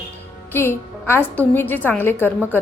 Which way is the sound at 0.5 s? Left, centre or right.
Centre.